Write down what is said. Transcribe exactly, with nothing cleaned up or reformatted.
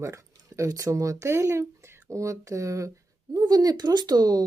В цьому отелі. От, е, ну, вони просто.